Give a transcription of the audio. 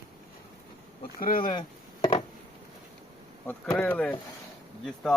Відкрили, відкрили, дістали.